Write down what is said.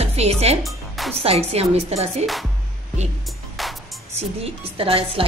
Surface है उस side से हम इस तरह से एक सीधी इस तरह सिलाई।